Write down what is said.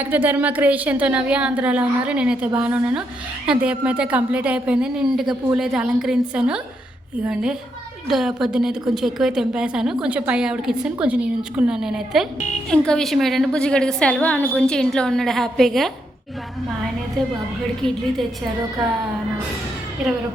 ధర్మ క్రియేషన్తో నవ్య ఆంధ్రాలో ఉన్నారు. నేనైతే బాగానే ఉన్నాను. నా దీపం అయితే కంప్లీట్ అయిపోయింది. నిండుగా పూలు అయితే అలంకరించాను. ఇదిగోండి, పొద్దున్నైతే కొంచెం ఎక్కువే తెంపేశాను. కొంచెం పై ఆవిడకి ఇచ్చాను, కొంచెం నేను ఉంచుకున్నాను నేనైతే. ఇంకో విషయం ఏంటంటే బుజ్జిగడికి సెలవు, ఆమె గురించి ఇంట్లో ఉన్నాడు హ్యాపీగా. మా ఆయన అయితే బాబుగడికి ఇడ్లీ తెచ్చారు, ఒక 20.